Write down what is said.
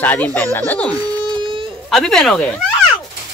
शादी में पहनना ना तुम अभी पहनोगे?